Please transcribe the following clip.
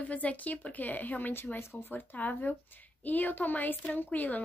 Vou fazer aqui porque é realmente mais confortável e eu tô mais tranquila.